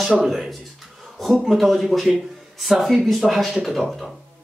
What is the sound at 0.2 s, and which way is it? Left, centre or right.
A man's voice, centre.